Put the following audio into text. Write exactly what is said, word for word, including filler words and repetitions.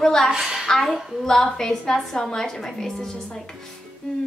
Relax. I love face masks so much, and my face is just like, mm.